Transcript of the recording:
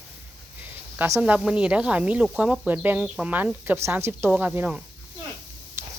ก็สำหรับมื้อนี้เด้อค่ะ มีลูกควายมาเปิดแบ่งประมาณเกือบ30ตัวค่ะพี่น้อง